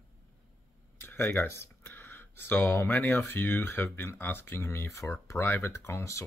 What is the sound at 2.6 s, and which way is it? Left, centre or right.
Speech, left.